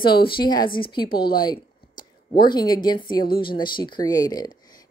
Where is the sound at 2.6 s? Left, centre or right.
Centre.